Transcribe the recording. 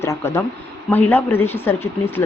कदम, महिला प्रदेश सरचिटणीस.